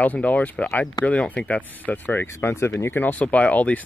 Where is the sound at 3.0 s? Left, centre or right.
Left.